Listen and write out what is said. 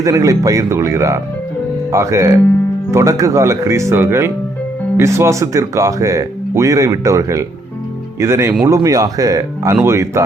வேதனைகளை பகிர்ந்து கொள்கிறார். ஆக தொடக்க கால கிறிஸ்தவர்கள் விசுவாசத்திற்காக உயிரை விட்டவர்கள். இதனை முழுமையாக அனுபவித்தார்.